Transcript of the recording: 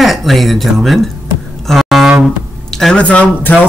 Ladies and gentlemen. Amazon tells